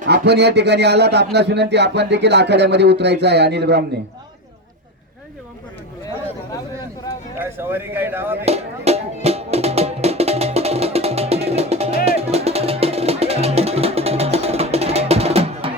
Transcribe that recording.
आपण या ठिकाणी आलात, आपणास विनंती, आपण देखील आखाड्यामध्ये उतरायचं आहे. अनिल ब्राह्मणे.